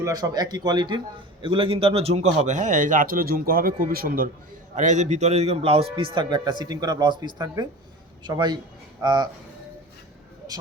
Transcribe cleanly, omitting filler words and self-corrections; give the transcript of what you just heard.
এগুলো সব একই কোয়ালিটির। এগুলো কিন্তু আপনার ঝুমকো হবে, হ্যাঁ, এই যে আঁচলে ঝুমকো হবে, খুবই সুন্দর। আর এই যে ভিতরে এরকম ব্লাউজ পিস থাকবে, একটা সিটিং করা ব্লাউজ পিস থাকবে। সবাই।